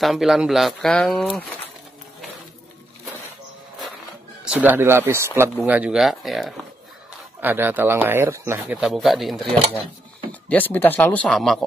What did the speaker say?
Tampilan belakang sudah dilapis plat bunga juga ya. Ada talang air. Nah, kita buka di interiornya. Dia sepintas lalu sama kok.